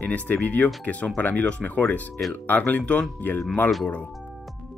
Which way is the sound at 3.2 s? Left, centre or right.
Left.